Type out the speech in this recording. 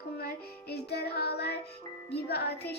Kumlar, ejderhalar gibi ateş.